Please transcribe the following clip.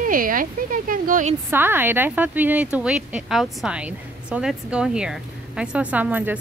Hey, I think I can go inside. I thought we need to wait outside. So let's go here. I saw someone just